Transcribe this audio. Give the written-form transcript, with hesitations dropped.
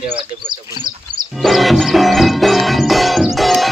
દેવા દે બટો બટો.